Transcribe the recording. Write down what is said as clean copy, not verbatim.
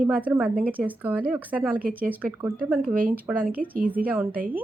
ఇవి మాత్రం మధ్యంగా చేసుకోవాలి. ఒకసారి నాలుగైదు చేసి పెట్టుకుంటే మనకి వేయించుకోవడానికి ఈజీగా ఉంటాయి.